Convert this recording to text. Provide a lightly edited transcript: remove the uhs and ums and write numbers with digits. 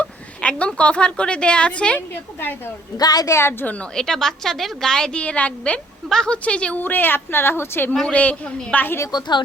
একদম কভার করে দেয়া আছে গায়ে দেওয়ার জন্য। এটা বাচ্চাদের গায়ে দিয়ে রাখবেন বা হচ্ছে যে উড়ে আপনারা হচ্ছে মুড়ে বাহিরে কোথাও।